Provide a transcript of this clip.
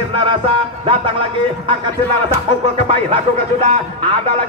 Sirnarasa datang lagi, angkat Sirnarasa, pukul kembali, lakukan sudah, ada lagi.